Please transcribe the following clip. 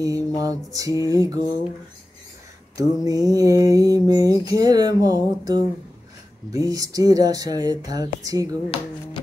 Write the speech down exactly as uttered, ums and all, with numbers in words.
মাখছি গো, তুমি এই মেঘের মতো বৃষ্টির আশায় থাকছি গো।